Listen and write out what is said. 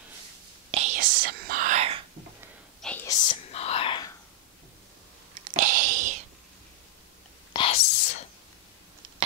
ASMR, ASMR, A S.